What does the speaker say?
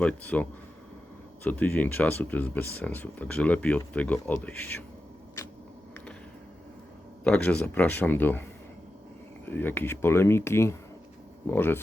Co tydzień czasu to jest bez sensu. Także lepiej od tego odejść. Także zapraszam do jakiejś polemiki. Może.